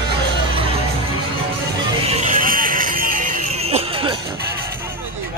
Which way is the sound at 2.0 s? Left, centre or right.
Centre.